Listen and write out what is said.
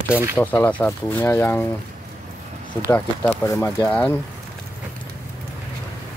Contoh salah satunya yang sudah kita peremajaan.